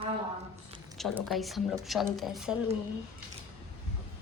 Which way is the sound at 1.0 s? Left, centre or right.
Centre.